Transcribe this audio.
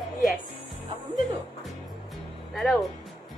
Yes. Apa benda tu? Nak tahu?